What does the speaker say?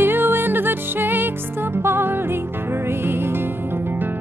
Wind that shakes the barley free.